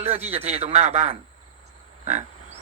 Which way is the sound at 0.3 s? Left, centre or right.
Right.